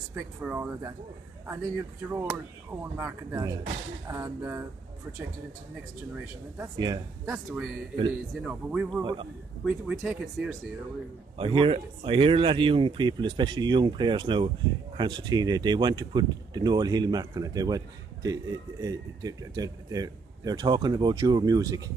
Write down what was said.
Respect for all of that, and then you put your own mark on that, and project it into the next generation. And that's the way it is, you know. But we take it seriously. You know, I hear a lot of young people, especially young players now, Concertina, they want to put the Noel Hill mark on it. They're talking about your music.